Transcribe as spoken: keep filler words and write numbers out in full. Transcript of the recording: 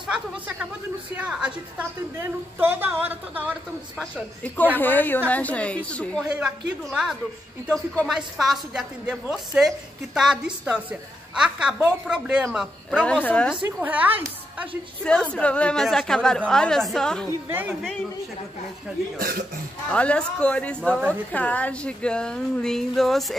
Fátima, você acabou de anunciar, a gente está atendendo toda hora, toda hora estamos despachando. E correio, né, gente? O benefício do correio aqui do lado, então ficou mais fácil de atender você que está à distância. Acabou o problema. Promoção uhum. de cinco reais, a gente te Seus manda. Problemas acabaram. Olha só. E vem, vem, vem. Chegou também de cardigan. Olha as cores do cardigan, lindos.